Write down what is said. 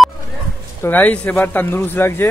তো গাইস এবার তান্দুরুস্ত লাগছে।